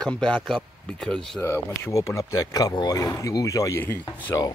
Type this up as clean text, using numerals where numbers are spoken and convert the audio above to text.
come back up because once you open up that cover, you lose all your heat. So.